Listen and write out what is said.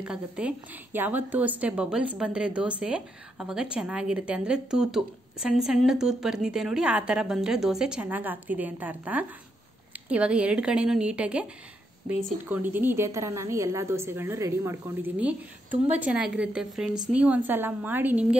ಬೇಕಾಗುತ್ತೆ. ಯಾವತ್ತೂ ಅಷ್ಟೇ ಬಬಲ್ಸ್ ಬಂದರೆ ದೋಸೆ ಆವಾಗ ಚೆನ್ನಾಗಿರುತ್ತೆ. ಅಂದರೆ ತೂತು, ಸಣ್ಣ ಸಣ್ಣ ತೂತು ಬರ್ದಿದೆ ನೋಡಿ, ಆ ಥರ ಬಂದರೆ ದೋಸೆ ಚೆನ್ನಾಗಿ ಆಗ್ತಿದೆ ಅಂತ ಅರ್ಥ. ಇವಾಗ ಎರಡು ಕಡೆಯೂ ನೀಟಾಗಿ ಬೇಯಿಸಿಟ್ಕೊಂಡಿದ್ದೀನಿ. ಇದೇ ಥರ ನಾನು ಎಲ್ಲ ದೋಸೆಗಳನ್ನೂ ರೆಡಿ ಮಾಡ್ಕೊಂಡಿದ್ದೀನಿ. ತುಂಬ ಚೆನ್ನಾಗಿರುತ್ತೆ ಫ್ರೆಂಡ್ಸ್, ನೀವು ಒಂದ್ಸಲ ಮಾಡಿ ನಿಮಗೆ.